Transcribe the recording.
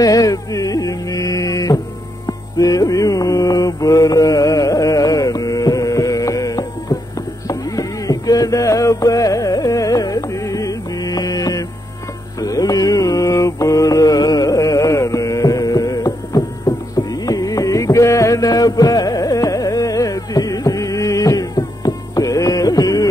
గణపతిని సేవింపరార శ్రీ గణపతిని సేవింపరార శ్రీ గణపతిని.